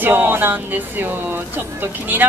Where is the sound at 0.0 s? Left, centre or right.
Right.